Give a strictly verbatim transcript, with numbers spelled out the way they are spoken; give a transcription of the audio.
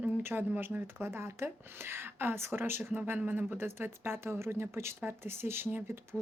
Нічого не можна відкладати. З хороших новин в мене буде з двадцять п'ятого грудня по четверте січня відпустка.